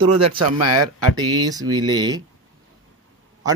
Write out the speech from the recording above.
Through that summer at ease we lay.